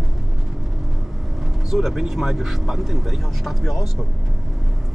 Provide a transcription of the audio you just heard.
So, da bin ich mal gespannt, in welcher Stadt wir rauskommen.